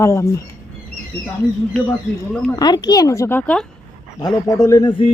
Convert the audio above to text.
পারলাম না। আমি বুঝতে পারছি, বললাম না। আর কি এনেছো কাকা? ভালো পটল এনেছি।